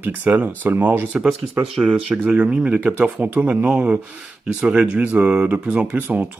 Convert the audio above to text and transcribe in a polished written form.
Pixels seulement. Alors, je sais pas ce qui se passe chez Xiaomi, mais les capteurs frontaux maintenant, ils se réduisent de plus en plus. On